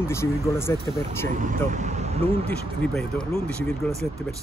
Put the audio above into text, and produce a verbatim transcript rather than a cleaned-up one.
L'undici virgola sette per cento, l'undici, ripeto, l'undici virgola sette per cento.